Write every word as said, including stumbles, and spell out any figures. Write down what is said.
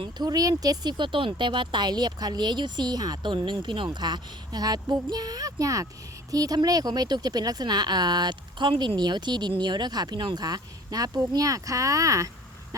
ทุเรียนเจ็ดสิบกว่าต้น แต่ว่าตายเรียบค่ะเหลืออยู่สี่หาต้นหนึ่งพี่น้องค่ะนะคะปลูกยากยากที่ทำเลของแม่ตุกจะเป็นลักษณะอ่าคลองดินเหนียวที่ดินเหนียวเด้อค่ะ พี่น้องค่ะนะคะปลูกยากค่ะ